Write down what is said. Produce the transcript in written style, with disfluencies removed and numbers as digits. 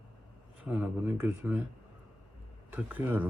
Sonra bunu gözüme takıyorum.